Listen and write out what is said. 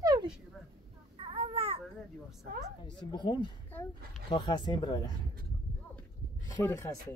بخون تا خسته این برادر. خیلی خسته.